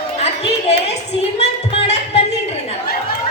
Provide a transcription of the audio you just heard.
ಆಕಿಗೆ ಸೀಮಂತ್ ಮಾಡಕ್ ಬಂದೀನ್ರಿ ನಾನು.